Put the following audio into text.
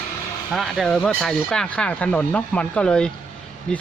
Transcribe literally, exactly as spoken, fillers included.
ฮะแต่เออเมื่อถ่ายอยู่ข้างข้างถนนเนาะมันก็เลย มี